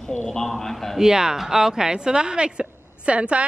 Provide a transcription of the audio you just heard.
hold on. Yeah, okay, so that makes sense. I